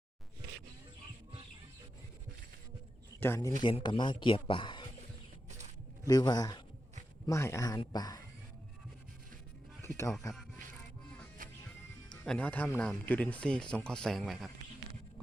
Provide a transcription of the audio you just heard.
จานเย็นๆกับมาเกียป่า หรือว่า มาให้อาหารป่า คือเก่าครับ อันนี้เราทำน้ำจุลินทรีย์สังเคราะห์แสงไว้ครับ